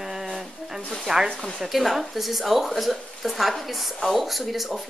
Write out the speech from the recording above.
Ein soziales Konzept, oder? Genau, Das ist auch, also das Tagwerk ist auch, so wie das